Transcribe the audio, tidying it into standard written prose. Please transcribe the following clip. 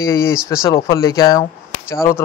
ये special offer लेके आया हूँ। चारों तरफ।